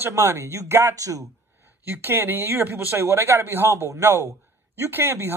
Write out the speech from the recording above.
Of money. You got to. You can't. And you hear people say, well, they got to be humble. No, you can't be humble.